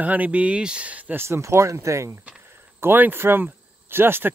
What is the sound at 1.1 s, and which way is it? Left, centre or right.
Speech, right.